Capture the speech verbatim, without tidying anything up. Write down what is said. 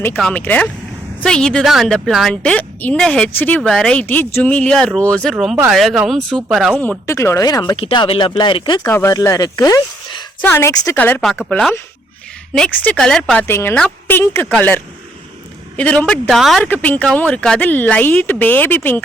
பண்ணி காமிக்கிறேன். ஸோ இதுதான் அந்த பிளான்ட்டு. இந்த ஹெச்டி வெரைட்டி ஜுமிலியா ரோஸ் ரொம்ப அழகாகவும் சூப்பராகவும் மொட்டுக்களோடவே நம்ம கிட்ட அவைலபிளாக இருக்குது, கவரில் இருக்குது. So next colour பார்க்க போகலாம். நெக்ஸ்ட் கலர் பார்த்தீங்கன்னா பிங்க் கலர். இது ரொம்ப டார்க் பிங்காகவும் இருக்காது, light baby pink.